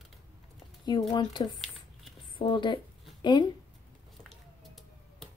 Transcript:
You want to fold it in.